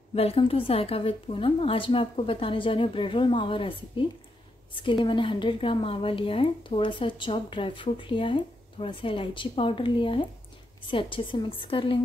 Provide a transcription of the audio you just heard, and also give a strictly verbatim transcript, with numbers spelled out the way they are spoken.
Welcome to Zaika with Poonam. आज मैं आपको बताने जा रही हूँ ब्रेड रोल मावा रेसिपी। इसके लिए मैंने हंड्रेड ग्राम मावा लिया है, थोड़ा सा chop dry fruit लिया है, थोड़ा सा इलायची पाउडर लिया है। इसे अच्छे से मिक्स कर लेंगे।